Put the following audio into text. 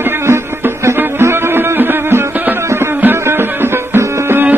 (no speech)